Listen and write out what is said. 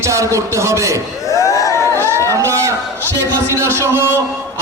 বিচার করতে হবে। আমরা শেখ হাসিনা সহ।